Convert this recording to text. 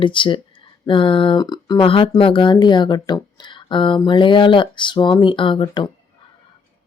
மகாத்மா காந்தி ஆகட்டும், மலையாள சுவாமி ஆகட்டும்.